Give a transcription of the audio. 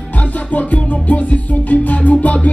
A chak fwa ke w nan pozisyon ki mal, ou pa dwe.